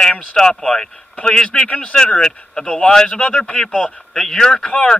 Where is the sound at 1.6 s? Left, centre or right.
Left.